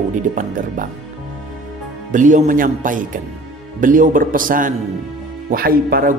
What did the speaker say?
Di depan gerbang. Beliau menyampaikan, beliau berpesan, wahai para